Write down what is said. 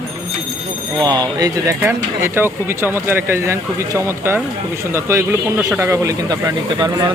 Wow, এই যে দেখেন, এটাও খুবই চমৎকার একটা ডিজাইন, খুবই চমৎকার, খুবই সুন্দর। তো এগুলো 1500 টাকা হলে কিন্তু আপনারা নিতে পারবেন।